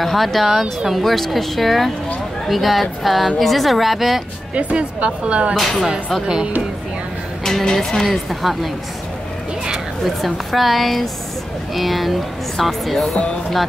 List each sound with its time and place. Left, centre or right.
0.0 s speech: centre
4.6 s speech: right
5.6 s speech: centre
7.6 s a woman's voice: centre
8.0 s speech: centre
10.0 s speech: centre